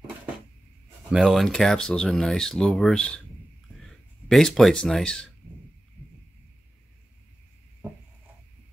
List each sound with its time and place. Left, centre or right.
1.1 s speech: centre